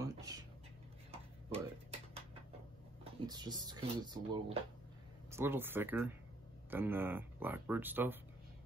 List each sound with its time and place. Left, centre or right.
0.0 s a sound: centre
3.0 s speech: centre
5.3 s speech: centre